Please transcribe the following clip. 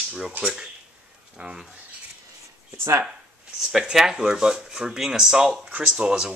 Real quick. It's not spectacular, but for being a salt crystal as a